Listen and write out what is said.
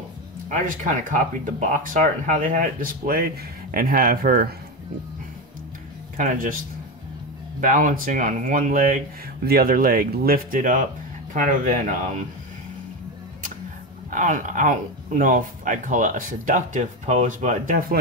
I just kind of copied the box art and how they had it displayed and have her kind of just balancing on one leg, the other leg lifted up, kind of in, I don't know if I'd call it a seductive pose, but definitely